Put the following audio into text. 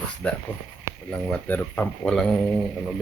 Isda ko. Walang water pump, walang ano.